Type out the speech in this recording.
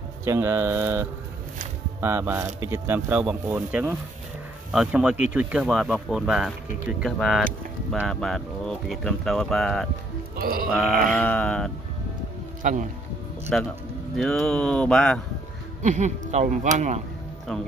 អញ្ចឹងអឺបាទបាទវាជាត្រឹមត្រូវបងប្អូនអញ្ចឹងឲ្យខ្ញុំឲ្យគេជួយកើសបាទបងប្អូនបាទគេជួយកើសបាទបាទបាទអូវាជាត្រឹមត្រូវហើយបាទបាទ តឹង ដឹងយោបាទ តោមិនបានមក។ ត្រង់។